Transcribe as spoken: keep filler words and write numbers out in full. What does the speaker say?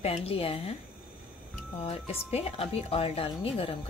Pan लिया है और इस पे अभी ऑयल डालूंगी गरम।